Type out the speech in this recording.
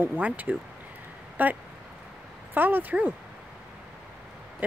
Want to, but follow through.